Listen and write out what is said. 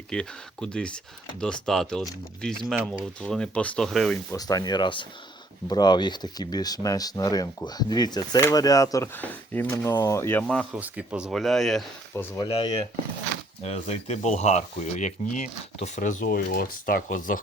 Кудись достати. От візьмемо, от вони по 100 гривень останній раз брав їх такі більш-менш на ринку. Дивіться, цей варіатор іменно ямаховський дозволяє зайти болгаркою. Як ні, то фрезою от так от.